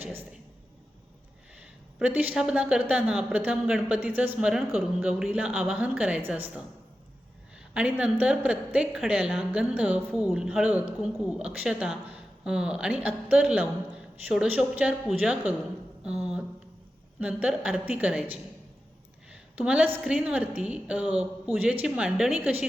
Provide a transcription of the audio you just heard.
असते. प्रतिष्ठापना करताना प्रथम गणपतीचं स्मरण करून गौरीला आवाहन करायचं असतं आणि नंतर प्रत्येक खड्याला गंध, फूल, हळद, कुंकू, अक्षता आणि अत्तर लावून षोडशोपचार पूजा करून नंतर आरती करायची. तुम्हाला स्क्रीनवरती पूजेची मांडणी कशी